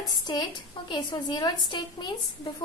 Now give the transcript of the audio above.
State. Okay, so zeroth state means before.